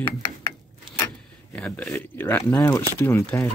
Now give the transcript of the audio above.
Yeah, right now it's still intact.